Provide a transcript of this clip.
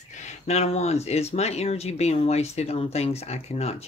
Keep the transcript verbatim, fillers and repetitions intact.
Nine of Wands, is my energy being wasted on things I cannot